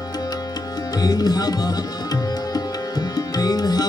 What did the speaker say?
این هوا.